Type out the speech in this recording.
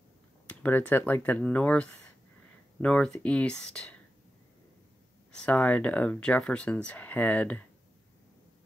But it's at like the northeast side of Jefferson's Head.